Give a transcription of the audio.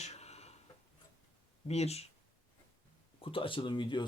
Bir kutu açılım videosu.